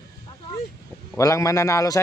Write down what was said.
Walang mananalo sa